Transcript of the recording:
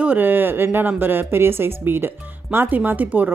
ஒரு 2ஆம் நம்பர் பெரிய சைஸ் பீடு மாற்றி மாற்றி போடுற.